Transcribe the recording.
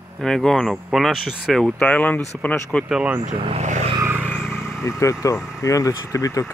Nego ono, ponašaš se u Tajlandu, se ponašaš kao Tajlanđanin. I to je to. I onda će ti biti ok.